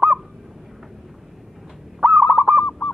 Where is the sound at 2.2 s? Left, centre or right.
Right.